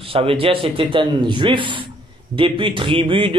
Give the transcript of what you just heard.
Savedir sete enn Zwif depi tribi de